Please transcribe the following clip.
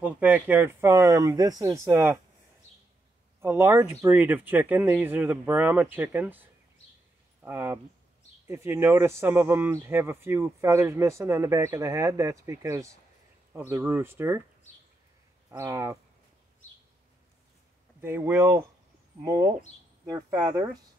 Backyard Farm. This is a large breed of chicken. These are the Brahma chickens. If you notice, some of them have a few feathers missing on the back of the head. That's because of the rooster. They will molt their feathers.